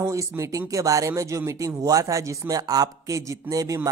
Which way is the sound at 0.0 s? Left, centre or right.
Right.